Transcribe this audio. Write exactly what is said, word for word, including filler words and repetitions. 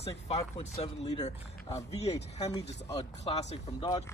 five point seven liter uh, V eight Hemi, just a classic from Dodge.